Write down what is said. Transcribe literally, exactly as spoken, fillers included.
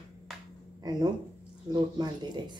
એનો લોટ બાંધી દઈશું.